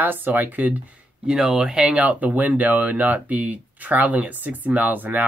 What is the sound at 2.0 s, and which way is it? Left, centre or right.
Speech, right.